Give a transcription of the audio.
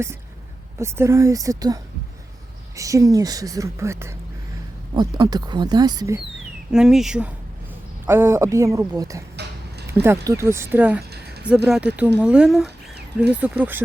Постараюся то щільніше зробити. От так, да, собі намічу об'єм роботи. Так, тут ось треба забрати ту малину. Другий супруг ще.